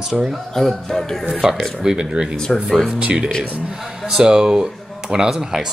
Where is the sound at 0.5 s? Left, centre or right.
Centre.